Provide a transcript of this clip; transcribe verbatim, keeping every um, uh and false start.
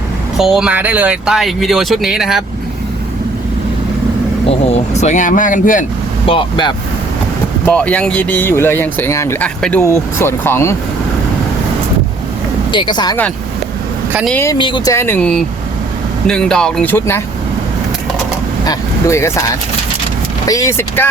โทรมาได้เลยใต้วิดีโอชุดนี้นะครับ โอ้โห สวยงามมากกันเพื่อน เบาะแบบเบาะยังยีดีอยู่เลยยังสวยงามอยู่เลยอ่ะไปดูส่วนของ เอกสารก่อน คันนี้มีกุญแจหนึ่งหนึ่งดอกหนึ่งชุดนะ อ่ะ ดูเอกสาร ปี สิบเก้า